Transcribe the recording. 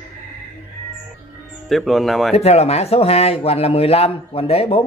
Tiếp luôn Nam ơi. Tiếp theo là mã số 2, hoành là 15, hoành đế.